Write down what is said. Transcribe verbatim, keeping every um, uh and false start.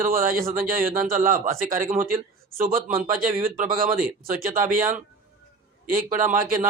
व राज्य शासनाच्या योजनांचा लाभ असे कार्यक्रम होतील. सोबत मनपाच्या विविध प्रभागामध्ये स्वच्छता अभियान, एक पेड माँ के नाम.